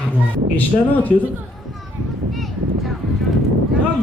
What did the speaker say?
Gençler ne atıyordu? Tamam.